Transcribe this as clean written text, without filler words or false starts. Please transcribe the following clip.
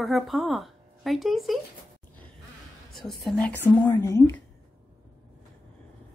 Her paw. Right, Daisy? So it's the next morning.